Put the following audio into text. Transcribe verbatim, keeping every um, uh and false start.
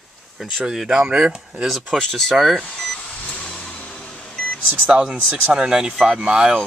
I'm going to show you the odometer. It is a push to start. six thousand six hundred ninety-five miles.